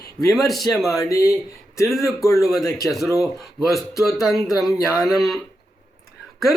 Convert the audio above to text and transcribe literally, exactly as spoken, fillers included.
ವಿಮರ್ಶೆ ಮಾಡಿ ತಿಳಿದುಕೊಳ್ಳುವುದಕ್ಕೆ ಹೆಸರು ವಸ್ತುತಂತ್ರಂ ಜ್ಞಾನಂ.